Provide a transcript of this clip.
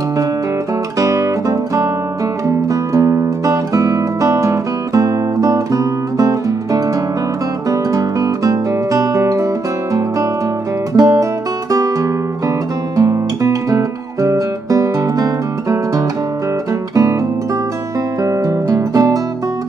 (no speech)